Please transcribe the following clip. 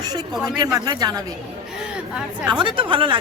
অবশ্যই কমেন্টের মাধ্যমে জানাবে। আচ্ছা। আমাদের তো ভালো লাগে।